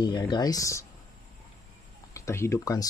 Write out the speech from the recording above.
Ya guys, kita hidupkan.